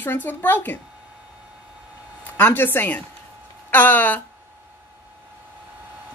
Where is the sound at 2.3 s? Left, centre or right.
Left.